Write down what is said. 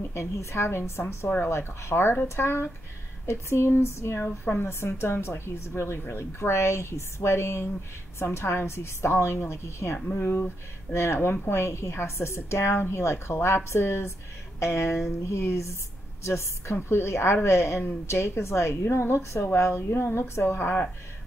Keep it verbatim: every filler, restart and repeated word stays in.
And he's having some sort of like a heart attack, it seems, you know, from the symptoms. Like he's really, really gray, he's sweating, sometimes he's stalling, like he can't move. And then at one point he has to sit down, he like collapses, and he's just completely out of it. And Jake is like, you don't look so well, you don't look so hot.